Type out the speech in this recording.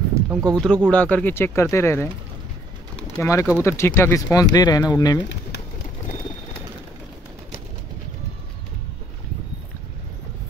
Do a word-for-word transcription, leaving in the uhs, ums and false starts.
हम कबूतरों को उड़ा करके चेक करते रह रहे हैं कि हमारे कबूतर ठीक ठाक रिस्पॉन्स दे रहे हैं ना उड़ने में।